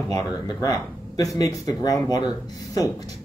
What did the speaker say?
Water in the ground. This makes the groundwater soaked.